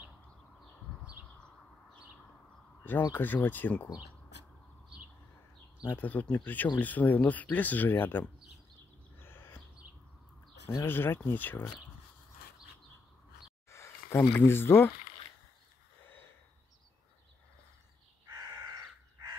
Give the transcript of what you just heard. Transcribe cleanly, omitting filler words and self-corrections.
Жалко животинку. Но это тут ни при чем. В лесу, наверное, тут лес же рядом. Наверное, жрать нечего. Там гнездо.